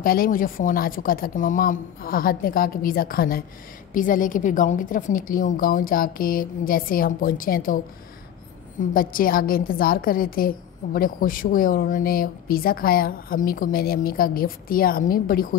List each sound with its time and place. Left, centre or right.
0.0 s a woman's voice: left
8.9 s a woman's voice: left